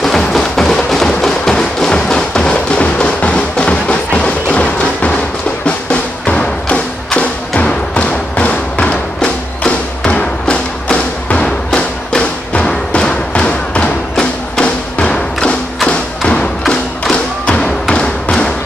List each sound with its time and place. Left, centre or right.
0.0 s music: centre; by 13.0 s left
13.0 s thump: left